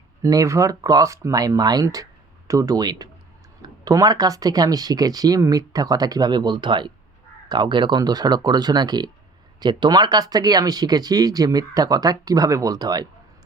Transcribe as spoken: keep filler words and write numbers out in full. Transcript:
Never crossed my mind to do it. তোমার কাছ থেকে আমি শিখেছি মিথ্যা কথা কীভাবে বলতে হয়। কাউকে এরকম দোষারোপ করেছো নাকি যে তোমার কাছ থেকেই আমি শিখেছি যে মিথ্যা কথা কীভাবে বলতে হয়?